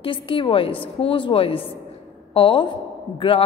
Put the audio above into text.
किसकी voice? Whose voice? Of.